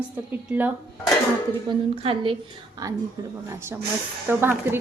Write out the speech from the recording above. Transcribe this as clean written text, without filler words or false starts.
मस्त पिठलं भाकरी बनवून खाल्ले. आणि इकडे बघा, अशा मस्त भाकरी.